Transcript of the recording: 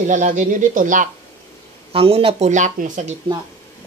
Ilalagay nyo dito, lock. Ang una po, lock nasa gitna.